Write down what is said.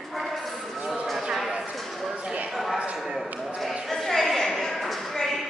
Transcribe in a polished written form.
No transfer yet. Work it. Let's try it again. Ready?